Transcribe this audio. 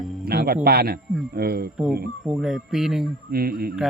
หน้าวัดป่าน่ะ ปลูกได้ปีหนึ่ง ก็